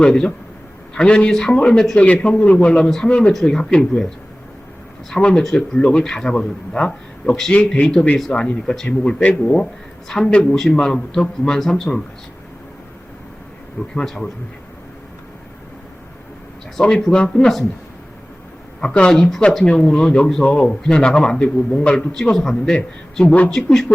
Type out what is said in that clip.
구해야 되죠? 당연히 3월 매출액의 평균을 구하려면 3월 매출액의 합계를 구해야죠. 3월 매출액 블럭을 다 잡아줘야 됩니다. 역시 데이터베이스가 아니니까 제목을 빼고 350만원부터 93,000원까지 이렇게만 잡아주면 돼요. 자, SUMIF가 끝났습니다. 아까 if 같은 경우는 여기서 그냥 나가면 안 되고 뭔가를 또 찍어서 갔는데 지금 뭘 찍고 싶어.